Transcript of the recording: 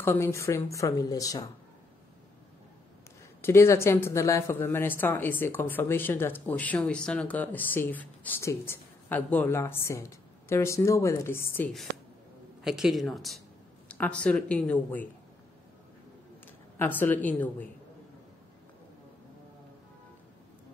Coming from Ilesha. Today's attempt on the life of the minister is a confirmation that Osun is no longer a safe state, Agboola said. There is nowhere that is safe. I kid you not. Absolutely no way. Absolutely no way.